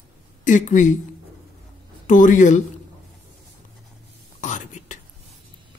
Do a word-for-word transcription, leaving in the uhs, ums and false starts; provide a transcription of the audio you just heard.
Equatorial orbit.